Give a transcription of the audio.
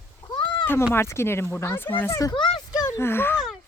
Tamam, artık inerim buradan sonrası. Kuvars gördüm, kuvars.